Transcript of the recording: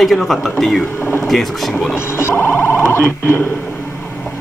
影響なかったっていう減速信号の。